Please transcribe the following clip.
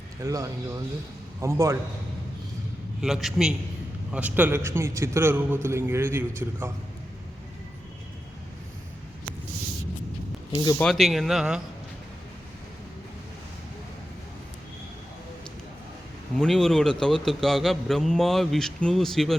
எல்லாம் இங்கே வந்து அம்பாள் லக்ஷ்மி அஷ்டலக்ஷ்மி சித்திர ரூபத்தில் இங்கே எழுதி வச்சுருக்கா. இங்கே பார்த்தீங்கன்னா முனிவரோட தவத்துக்காக பிரம்மா, விஷ்ணு, சிவன்.